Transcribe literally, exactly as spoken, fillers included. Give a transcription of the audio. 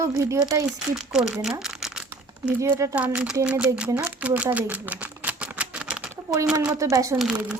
ভিডিওটা স্কিপ করবে না, ভিডিওটা টান টেনে দেখবে না, পুরোটা দেখবে। তো পরিমাণ মতো বেসন দিয়ে দিচ্ছি।